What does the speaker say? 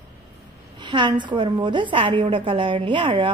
ஹேண்ட்ஸ்க்கு வரும்போது சாரியோட கலர்லேயே அழகாக.